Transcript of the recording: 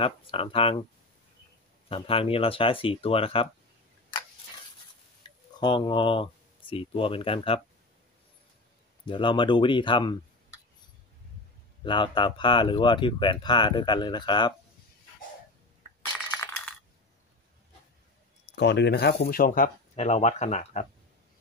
ครับ3ทาง 3ทางนี้เราใช้4ตัวนะครับ ข้องอ4ตัวเหมือนกันครับ เดี๋ยวเรามาดูวิธีทำ ราวตากผ้าหรือว่าที่แขวนผ้าด้วยกันเลยนะครับ ก่อนอื่นนะครับคุณผู้ชมครับให้เราวัดขนาดครับ